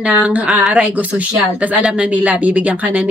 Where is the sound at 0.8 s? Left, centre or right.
Right.